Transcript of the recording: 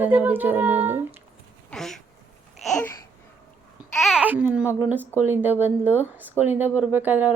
ನೋಡಿ ಜೋಲಿಯಲ್ಲಿ. ನನ್ನ ಮಗಳು ಸ್ಕೂಲಿಂದ ಬಂದಳು. ಸ್ಕೂಲಿಂದ ಬರಬೇಕಾದ್ರೆ.